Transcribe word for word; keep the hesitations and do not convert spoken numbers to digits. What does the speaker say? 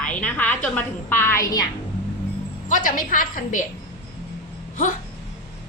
นะคะ จนมาถึงปลายเนี่ย ก็จะไม่พาดคันเบ็ด ฮะ